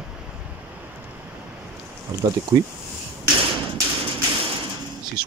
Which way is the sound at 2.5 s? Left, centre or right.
Right.